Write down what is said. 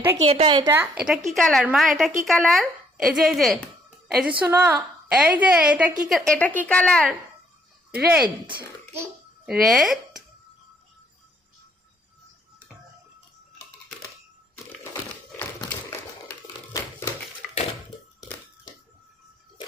এটা কি? এটা এটা এটা কি কালার মা? এটা কি কালার? এই যে, এই যে, এই যে, শুনো, এই যে, এটা কি কালার? Red, red.